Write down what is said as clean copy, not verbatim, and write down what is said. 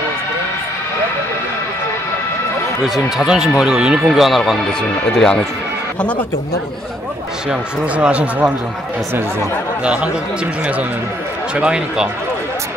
우리 지금 자존심 버리고 유니폼 교환하러 갔는데 지금 애들이 안 해줘. 하나밖에 없나 보네. 시영 우승하신 소감 좀 말씀해주세요. 나 한국 팀 중에서는 최강이니까.